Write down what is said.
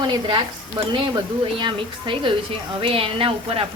અને દ્રાક્ષ બંને બધું અહીંયા મિક્સ થઈ ગયું છે. હવે એના ઉપર આપણે